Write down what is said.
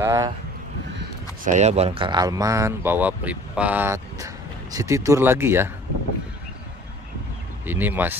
Saya bareng Kang Alman bawa privat city tour lagi ya. Ini masih.